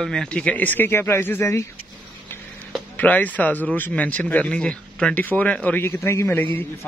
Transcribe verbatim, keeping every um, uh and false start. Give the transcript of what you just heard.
में, ठीक है। इसके क्या प्राइसेस हैं जी? प्राइस था ज़रूर मेंशन करनी जी। ट्वेंटी फोर है। और ये कितने की मिलेगी जी?